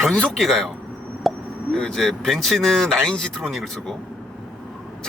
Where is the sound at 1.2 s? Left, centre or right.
Centre.